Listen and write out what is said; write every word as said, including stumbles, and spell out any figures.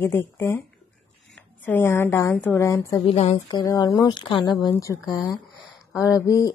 ये देखते हैं। सो यहाँ डांस हो रहा है, हम सभी डांस कर रहे हैं। ऑलमोस्ट खाना बन चुका है और अभी।